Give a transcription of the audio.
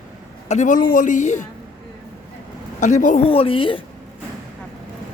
อันนี้บ่รู้อีหลี อันนี้บ่ฮู้อีหลี ครับ